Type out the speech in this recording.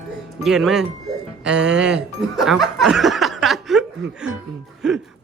ยื่นมือ เออ เอา